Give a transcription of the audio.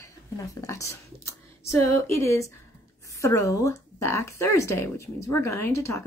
Enough of that. So it is Throwback Thursday, which means we're going to talk